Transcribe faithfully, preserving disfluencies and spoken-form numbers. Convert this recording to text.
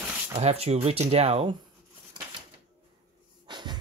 I have to written down.